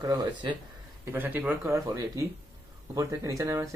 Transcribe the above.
করা হয়েছে। এই প্রেশারটি প্রয়োগ করার ফলে এটি উপর থেকে নিচে নেমেছে।